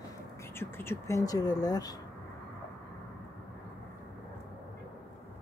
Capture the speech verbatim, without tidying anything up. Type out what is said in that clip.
Küçük küçük pencereler.